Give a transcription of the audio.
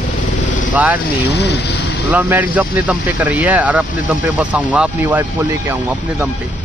कायर नहीं हूँ, लव मैरिज अपने दम पे कर रही है और अपने दम पे बसाऊंगा, अपनी वाइफ को लेके आऊंगा अपने दम पे।